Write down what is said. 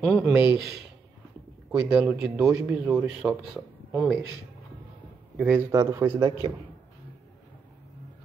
Um mês cuidando de dois besouros só, pessoal. Um mês. E o resultado foi esse daqui, ó.